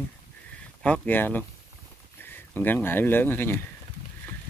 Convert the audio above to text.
thoát ra luôn. Con rắn bãi lớn rồi cả nhà.